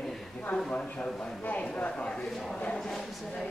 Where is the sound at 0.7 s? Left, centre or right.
Left.